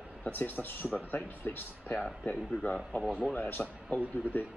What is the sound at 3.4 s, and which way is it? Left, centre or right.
Speech, left.